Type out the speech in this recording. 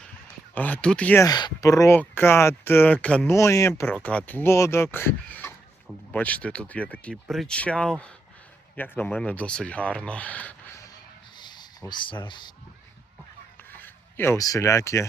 А тут є прокат каное, прокат лодок. Бачите, тут є такий причал. Як на мене, досить гарно. Усе. Є усілякі.